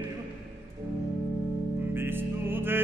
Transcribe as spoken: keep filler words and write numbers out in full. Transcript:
Bist du